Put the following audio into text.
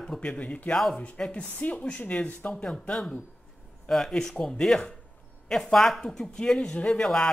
Para o Pedro Henrique Alves é que se os chineses estão tentando esconder, é fato que o que eles revelaram.